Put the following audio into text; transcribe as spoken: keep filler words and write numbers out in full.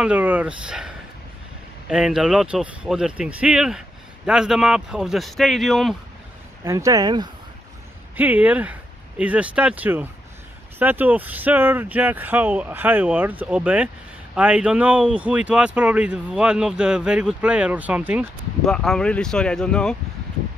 Wanderers, and a lot of other things here. That's the map of the stadium, and then here is a statue, statue of Sir Jack Hayward Obe. I don't know who it was, probably one of the very good player or something, but I'm really sorry, I don't know.